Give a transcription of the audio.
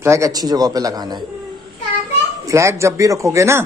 Flag अच्छी जगह पे लगाना है। फ्लैग जब भी रखोगे ना।